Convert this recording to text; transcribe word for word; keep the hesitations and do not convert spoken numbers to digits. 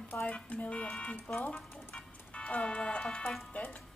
Five million people uh, were affected.